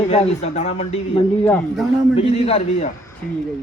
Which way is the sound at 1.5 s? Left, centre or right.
Centre.